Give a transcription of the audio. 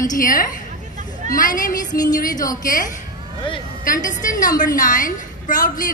Here. My name is Minyuri Doke, contestant number 9, proudly